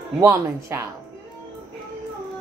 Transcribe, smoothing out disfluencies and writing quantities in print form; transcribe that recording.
Woman child.